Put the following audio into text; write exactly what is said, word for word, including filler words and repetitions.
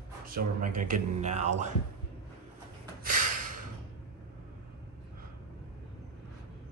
So where am I gonna get now?